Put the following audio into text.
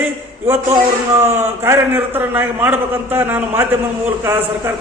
ಇವತ್ತು ಅವ್ರನ್ನ ಕಾರ್ಯನಿರತರನ್ನಾಗಿ ಮಾಡಬೇಕಂತ ನಾನು ಮಾಧ್ಯಮದ ಮೂಲಕ ಸರ್ಕಾರ.